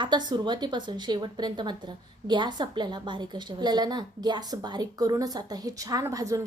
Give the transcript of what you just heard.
आता सुरुवातीपासून शेवटपर्यंत मात्र गॅस आपल्याला बारीकच ठेवायचा. आपल्याला ना गॅस बारीक करूनच आता हे छान भाजून.